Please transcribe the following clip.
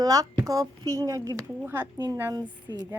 Black coffee nga gibuhat ni Nancy.